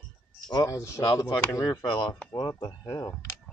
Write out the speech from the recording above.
Oh, now the fucking rear fell off. What the hell?